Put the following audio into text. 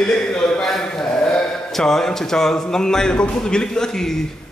League rồi quen thể. Chờ em chỉ chờ năm nay là có cúp V-League nữa thì.